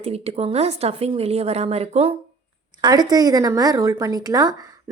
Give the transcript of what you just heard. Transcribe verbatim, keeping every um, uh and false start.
விட்டுக்கோங்க, ஸ்டஃபிங் வெளியே வராமல் இருக்கும். அடுத்து இதை நம்ம ரோல் பண்ணிக்கலாம்.